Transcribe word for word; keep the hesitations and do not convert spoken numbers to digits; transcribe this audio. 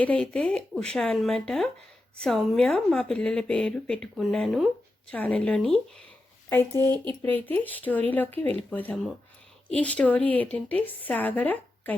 పేరైతే ఉషా అనమాట. సౌమ్య మా పిల్లల పేరు పెట్టుకున్నాను ఛానల్లోని. అయితే ఇప్పుడైతే స్టోరీలోకి వెళ్ళిపోదాము. ఈ స్టోరీ ఏంటంటే సాగర.